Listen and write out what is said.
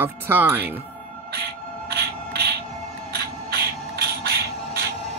Of Time.